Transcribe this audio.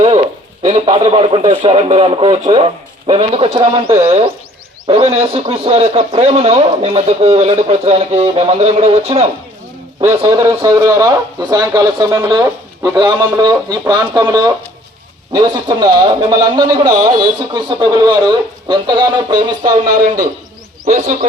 నేను పాటలు పాడుకుంటూ వచ్చారని మీరు అనుకోవచ్చు. మేము ఎందుకు వచ్చినామంటే ప్రభువైన యేసుక్రీస్తు వారి యొక్క ప్రేమను మీ మధ్యకు వెల్లడిపరచడానికి మేమందరం కూడా వచ్చినాం. ప్రియ సోదరి సోదరులారా, ఈ సాయంకాల సమయంలో ఈ గ్రామంలో, ఈ ప్రాంతంలో నివసిస్తున్న మిమ్మల్ని అందరినీ కూడా యేసుక్రీస్తు ప్రభులు వారు ఎంతగానో ప్రేమిస్తా ఉన్నారండి. యేసు.